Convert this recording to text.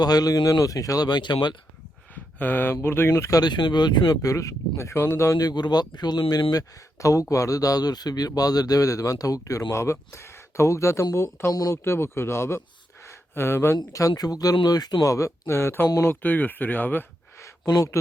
Hayırlı günler olsun inşallah. Ben Kemal. Burada Yunus kardeşimle bir ölçüm yapıyoruz. Şu anda daha önce gruba atmış olduğum benim bir tavuk vardı. Daha doğrusu bazıları deve dedi. Ben tavuk diyorum abi. Tavuk zaten tam bu noktaya bakıyordu abi. Ben kendi çubuklarımla ölçtüm abi. Tam bu noktayı gösteriyor abi. Bu nokta.